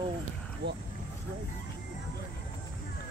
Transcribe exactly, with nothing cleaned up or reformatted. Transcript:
What?